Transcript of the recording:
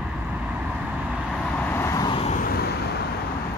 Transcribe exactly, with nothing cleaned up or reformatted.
(no speech)